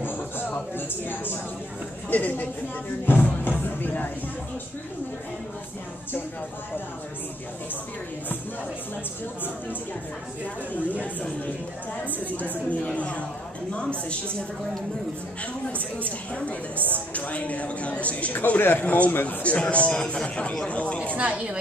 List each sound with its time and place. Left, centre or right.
0.0 s music: left
2.0 s speech: left
12.4 s speech: left
16.0 s speech: left
18.3 s speech: left
21.2 s a woman's voice: right